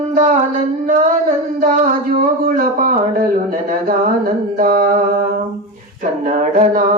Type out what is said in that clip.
ನನ್ನಾನಂದ, ಜೋಗುಳ ಪಾಡಲು ನನಗಾನಂದ. Kannada.